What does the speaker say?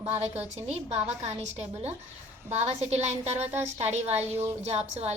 బావకి వచ్చింది. బావ కానిస్టేబుల్. బావ సెటిల్ అయిన తర్వాత study value, jobs value.